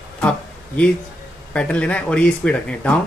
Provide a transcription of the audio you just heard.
Up, ये pattern लेना है और ये स्पीड रखनी है, डाउन।